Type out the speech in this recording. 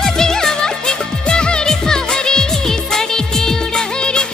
लहरी फहरी साड़ी के उड़हरी।